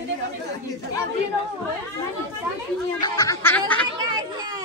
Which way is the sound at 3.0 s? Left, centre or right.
Centre.